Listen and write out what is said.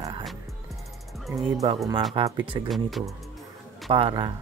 Yung iba kumakapit sa ganito para